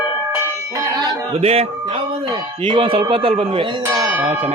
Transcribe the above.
ಬುದ್ಧಿ, ಈಗ ಒಂದು ಸ್ವಲ್ಪ ಹೊತ್ತಲ್ಲಿ ಬಂದ್ವಿ. ಹಾಂ, ಚೆನ್ನಾಗಿ.